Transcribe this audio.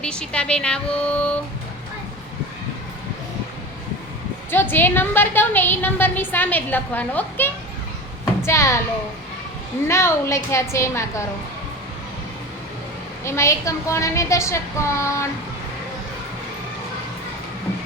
દિશિતાબેન આવો. જો જે નંબર દઉં ને એ નંબરની સામે જ લખવાનો, ઓકે? ચાલો, 9 લખ્યા છે, એમાં કરો. એમાં એકમ કોણ અને દશક કોણ?